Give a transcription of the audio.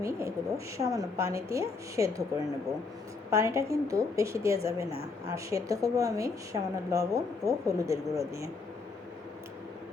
এগুলো সামান্য পানি দিয়ে সেদ্ধ করে নেব। পানিটা কিন্তু বেশি দেওয়া যাবে না। আর সেদ্ধ করবো আমি সামান্য লবণ ও হলুদের গুঁড়ো দিয়ে।